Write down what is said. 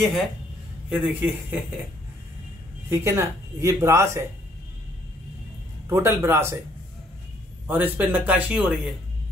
ये है, ये देखिए, ठीक है ना, ये ब्रास है, टोटल ब्रास है और इस पे नक्काशी हो रही है।